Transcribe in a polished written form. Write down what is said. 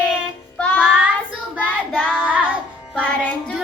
Pashupata. பரஞ்சு.